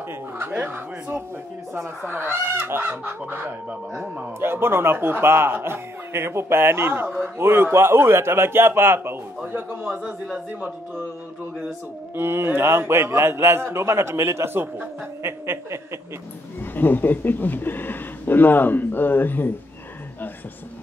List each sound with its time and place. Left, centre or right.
0.5 s fowl: right
2.1 s fowl: right
2.8 s fowl: right
5.0 s speech: right
9.5 s fowl: right
12.2 s speech: right
16.7 s speech: left